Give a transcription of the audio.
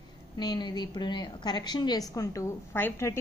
నేను ఇది ఇప్పుడు కరెక్షన్ చేసుకుంటూ 5:30.